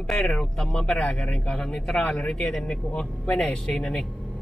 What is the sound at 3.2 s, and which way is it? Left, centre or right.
Speech, left.